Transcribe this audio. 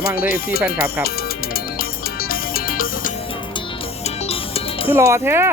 มั่งเด้อ FC แฟนคลับครับ คือหล่อแท้